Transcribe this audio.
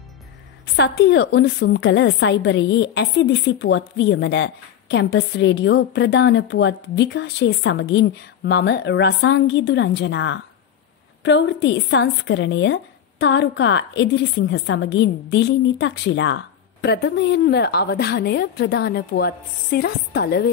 සතිය උණුසුම් කළ සයිබරයේ ඇසිදිසි පුවත් වියමන කැම්පස් රේඩියෝ ප්‍රධාන පුවත් විකාශය සමගින් මම රසාංගී දුරංජනා. ප්‍රවෘත්ති සංස්කරණය තාරුකා එදිරිසිංහ සමගින් දිලිනි තක්ෂිලා. ප්‍රථමයෙන්ම අවධානය ප්‍රධාන පුවත් සිරස්තල.